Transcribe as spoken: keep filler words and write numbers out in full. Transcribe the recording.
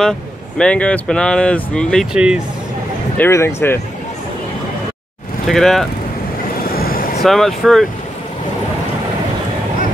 Mangoes, bananas, lychees, everything's here. Check it out. So much fruit.